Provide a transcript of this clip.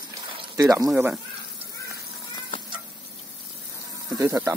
Tưới đẫm các bạn. Tưới thật đẫm.